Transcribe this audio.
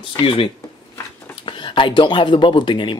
Excuse me. I don't have the bubble thing anymore.